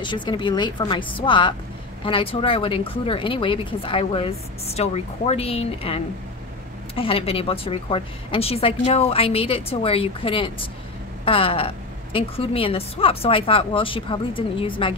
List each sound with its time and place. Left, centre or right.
0.0 s a woman's voice: centre
7.0 s speech: left